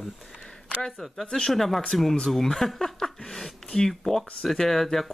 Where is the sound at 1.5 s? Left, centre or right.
Centre.